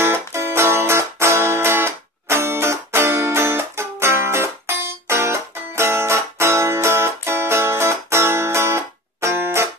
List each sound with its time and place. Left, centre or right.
0.0 s music: right